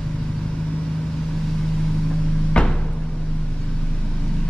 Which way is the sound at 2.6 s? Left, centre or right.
Centre.